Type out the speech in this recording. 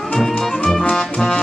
(no speech)